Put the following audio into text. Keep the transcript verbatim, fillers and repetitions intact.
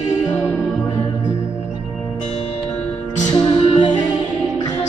To make.